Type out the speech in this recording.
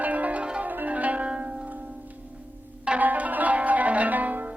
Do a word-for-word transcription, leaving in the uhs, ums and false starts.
(no speech)